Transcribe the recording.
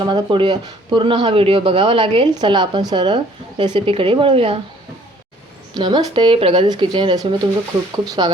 माझा पूर्ण हा व्हिडिओ बघावा लागेल. चला, आपण सरळ रेसिपीकडे वळूया. नमस्ते, प्रगतीज किचन रेसिपीमध्ये तुमचं खूप खूप स्वागत.